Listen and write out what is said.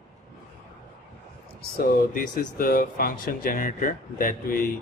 So this is the function generator that we